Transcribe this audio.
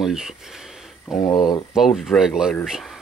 These voltage regulators.